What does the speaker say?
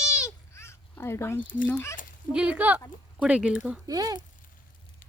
I don't know. गिलक. कुठे गिलक? ये.